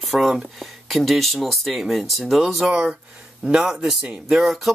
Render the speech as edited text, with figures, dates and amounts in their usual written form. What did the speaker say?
From conditional statements, and those are not the same. There are a couple.